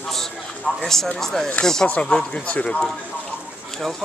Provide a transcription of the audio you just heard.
ეს არის და ეს. ხელფასს რამდენით გიმცირებენ?